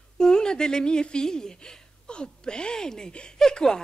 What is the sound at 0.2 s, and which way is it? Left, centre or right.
A woman's voice, centre.